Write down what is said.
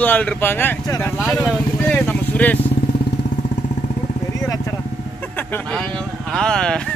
ஆள் இருப்பாங்க. இந்த vlogல வந்துட்டு நம்ம சுரேஷ் பெரிய ரச்சடா. நாங்க.